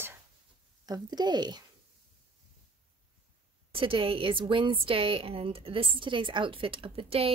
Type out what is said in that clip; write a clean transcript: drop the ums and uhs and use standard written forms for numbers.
Of the day. Today is Wednesday, and this is today's outfit of the day.